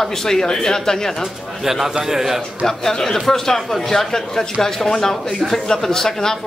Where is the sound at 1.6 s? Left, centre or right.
Centre.